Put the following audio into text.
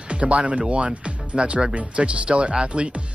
Combine them into one, and that's rugby. It takes a stellar athlete.